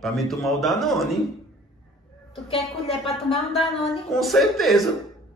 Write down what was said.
Pra mim tomar o Danone. Tu quer colher pra tomar um Danone? Com certeza.